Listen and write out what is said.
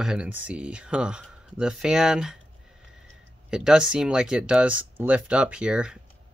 Go ahead and see. Huh. The fan, it does seem like it does lift up here.